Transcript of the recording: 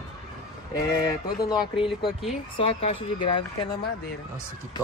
É, todo no acrílico aqui, só a caixa de grave que é na madeira. Nossa, que top.